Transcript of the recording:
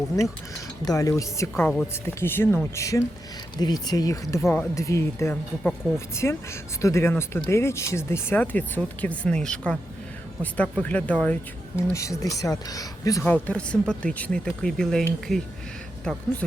Далі ось цікаво, це такі жіночі. Дивіться, їх дві йде в упаковці. 199, 60% знижка. Ось так виглядають. Мінус 60. Бюстгальтер симпатичний, такий біленький. Так, ну,